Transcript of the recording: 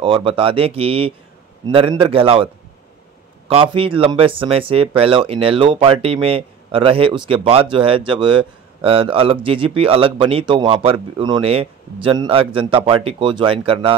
और बता दें कि नरेंद्र गहलावत काफ़ी लंबे समय से पहले इनेलो पार्टी में रहे, उसके बाद जो है जब अलग जेजेपी अलग बनी तो वहाँ पर उन्होंने जनता पार्टी को ज्वाइन करना।